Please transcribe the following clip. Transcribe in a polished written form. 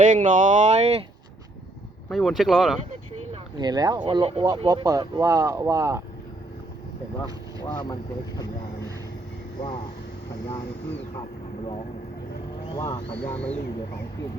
เร่งน้อย ไม่วนเช็คล้อเหรอ เห็นแล้วว่าเปิดว่า เห็นว่ามันเช็คสัญญาณ ว่าสัญญาณคลื่นขาดมันร้อง ว่าสัญญาณมันหรี่เหลือ2 ขีด.